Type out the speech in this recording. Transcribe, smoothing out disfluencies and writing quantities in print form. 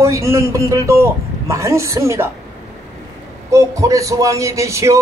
있는 분들도 많습니다. 꼭 고레스 왕이 되시어.